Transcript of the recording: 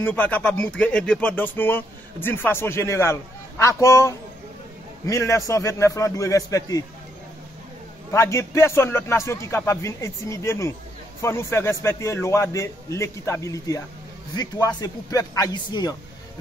Nou pa kapab moutre endepandans nou an d'une façon générale. Akò 1929 lan dwe respekte. Pa gen pèsòn lòt nasyon ki kapab vin entimide nou. Fò nou fè respekte lwa de lekitabilite a. Viktwa se pou pèp ayisyen an.